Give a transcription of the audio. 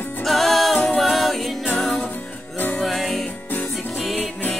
Oh, you know the way to keep me.